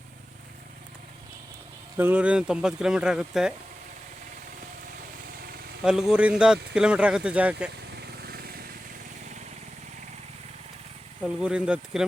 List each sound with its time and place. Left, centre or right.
2.0 s speech: centre
5.8 s speech: centre
7.9 s vehicle: right
11.2 s speech: centre